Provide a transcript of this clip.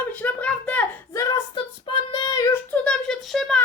Naprawdę! Zaraz stąd spadnę, już cudem się trzymam!